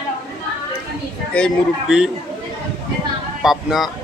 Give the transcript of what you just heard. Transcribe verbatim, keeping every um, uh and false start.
এই মুরব্বী পাবনা।